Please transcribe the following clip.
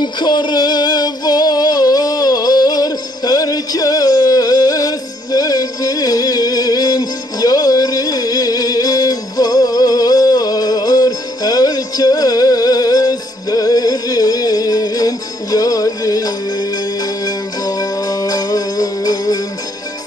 Karı var, herkeslerin yari var, herkeslerin yari var.